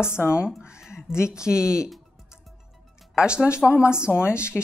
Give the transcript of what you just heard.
De que as transformações que